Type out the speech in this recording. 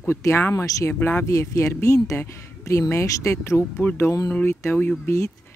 Cu teamă și evlavie fierbinte, primește trupul Domnului tău iubit.